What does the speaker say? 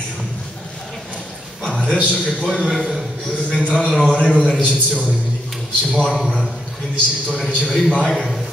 Ma adesso che poi dovrebbe entrare la nuova regola della ricezione, mi dico, si mormora, quindi si ritorna a ricevere in baga.